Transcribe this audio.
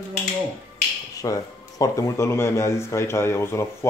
Așa e. Foarte multă lume mi-a zis că aici e o zonă foarte